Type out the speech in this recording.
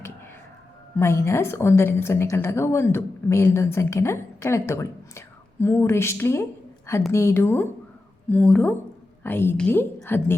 Minus 1ರಿಂದ 0 ಕಳೆದಾಗ 1. ಮೇಲಿಂದೊಂದು ಸಂಖ್ಯೆನ ಕೆಳಗೆ ತಗೊಳ್ಳಿ. ಮೂರು ಎಷ್ಟಲಿ 15, 3 ಐದ್ಲಿ 15.